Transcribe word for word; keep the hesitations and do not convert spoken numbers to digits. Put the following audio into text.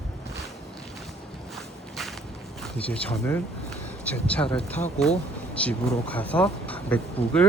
이제 저는 제 차를 타고 집으로 가서 맥북을.